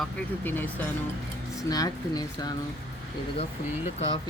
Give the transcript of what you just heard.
చాక్లెట్లు తినేసాను, స్నాక్ తినేసాను. ఇదిగో ఫుల్ కాఫీ.